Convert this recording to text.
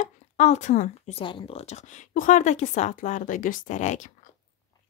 6-nın üzərində olacaq. Yuxarıdakı saatları da göstərək.